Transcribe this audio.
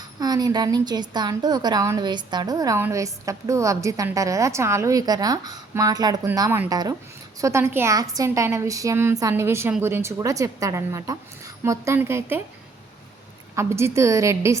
నేను రన్నింగ్ చేస్తా అంటూ ఒక రౌండ్ వేస్తాడు. రౌండ్ వేసేటప్పుడు అభిజిత్ అంటారు కదా, చాలు ఇక రా మాట్లాడుకుందాం అంటారు. సో తనకి యాక్సిడెంట్ అయిన విషయం, సన్నివేశం గురించి కూడా చెప్తాడనమాట. మొత్తానికైతే అభిజిత్ రెడ్డి.